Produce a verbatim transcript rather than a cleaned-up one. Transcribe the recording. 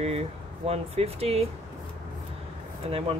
one fifty, and then one.